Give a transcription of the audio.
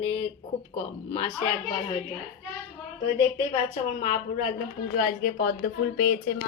খুব কম, মাসে একবার হয়তো। তো দেখতেই পাচ্ছ আমার মা পুরো একদম পুজো আজকে পদ্ম ফুল পেয়েছে মা।